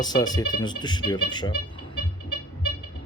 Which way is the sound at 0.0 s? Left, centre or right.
Centre.